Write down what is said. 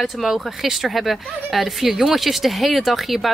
Buiten mogen. Gisteren hebben de vier jongetjes de hele dag hier buiten.